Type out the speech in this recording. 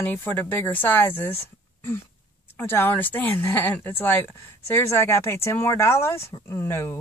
For the bigger sizes, which I understand that. It's like, seriously, I gotta pay 10 more dollars? No.